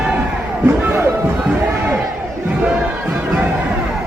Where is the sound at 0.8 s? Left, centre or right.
Right.